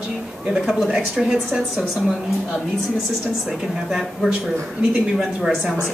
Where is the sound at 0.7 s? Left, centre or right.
Centre.